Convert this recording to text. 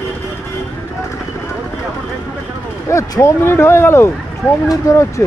এ 6 minute হয়ে গেল, 6 minute ধরে হচ্ছে।